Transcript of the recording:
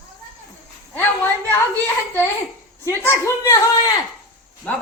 એ ઓય બેહો ગયા તે શેતા શું બેહો એ?